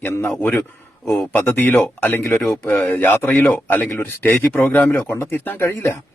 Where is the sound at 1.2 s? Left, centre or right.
Left.